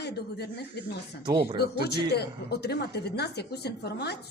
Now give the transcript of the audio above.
Договірних відносин. Добре, Ви хочете отримати від нас якусь інформацію.